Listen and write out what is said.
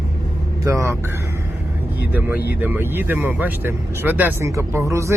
Так, їдемо, їдемо, їдемо. Бачите, швидесенько погрузив.